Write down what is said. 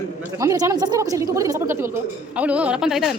Mummy channel subscribe ಹಾಕು, ಇದು ಬೋಲ್ದಿನ support करती बोಲ್ಕೋ. ಅವಳು ಅವರಪ್ಪನ ಇದ್ದಾರೆ.